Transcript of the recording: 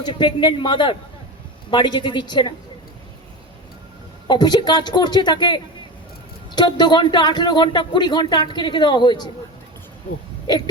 Pregnant mother বাড়ি যেতে দিচ্ছে না, অফিসে কাজ করছে, তাকে 14 ঘন্টা, 18 ঘন্টা, 20 ঘন্টা আটকে রেখে দেওয়া হয়েছে। একটি।